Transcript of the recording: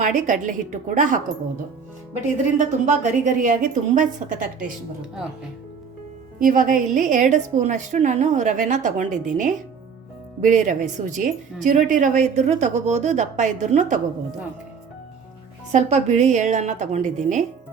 ಮಾಡಿ ಕಡಲೆ ಹಿಟ್ಟು ಕೂಡ ಹಾಕೋಬಹುದು. ಬಟ್ ಇದರಿಂದ ತುಂಬ ಗರಿ ಗರಿಯಾಗಿ ತುಂಬ ಸಖತ್ತಾಗಿ ಟೇಸ್ಟ್ ಬರುತ್ತೆ. ಇವಾಗ ಇಲ್ಲಿ 2 ಸ್ಪೂನಷ್ಟು ನಾನು ರವೆನ ತಗೊಂಡಿದ್ದೀನಿ. ಬಿಳಿ ರವೆ ಸೂಜಿ. ಚಿರೋಟಿ ರವೆ ಇದ್ರೂ ತಗೋಬೋದು, ದಪ್ಪ ಇದ್ರೂ ತಗೋಬೋದು. ಸ್ವಲ್ಪ ಬಿಳಿ ಎಳ್ಳನ್ನು ತಗೊಂಡಿದ್ದೀನಿ.